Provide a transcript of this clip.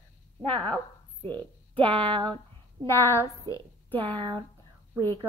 Now sit down. Now sit down. Wiggle.